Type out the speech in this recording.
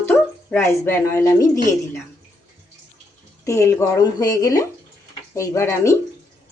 তো rice bran oil আমি দিয়ে দিলাম। তেল গরম হয়ে গেলে এইবার আমি